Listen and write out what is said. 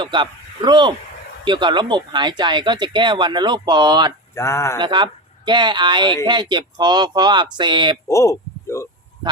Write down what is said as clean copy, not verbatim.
ยวกับโรคเกี่ยวกับระบบหายใจก็จะแก้วัณโรคปอด ใช่ นะครับ แก้ไอแค่เจ็บคอคออักเสบ โอ้เยอะ